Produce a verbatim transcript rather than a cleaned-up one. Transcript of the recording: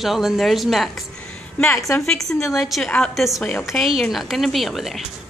Old, and there's Max. Max, I'm fixing to let you out this way, okay? You're not gonna be over there.